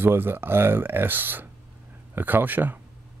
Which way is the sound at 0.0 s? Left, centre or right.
Right.